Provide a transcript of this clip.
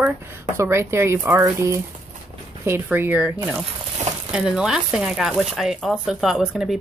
So right there, you've already paid for your, you know. And then the last thing I got, which I also thought was going to be